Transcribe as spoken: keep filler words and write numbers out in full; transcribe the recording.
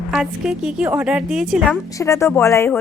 আজকে কি কি অর্ডার দিয়েছিলাম সেটা তো বলাই হলো।